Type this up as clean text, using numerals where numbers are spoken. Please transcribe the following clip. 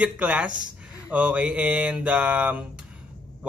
Class. Okay, and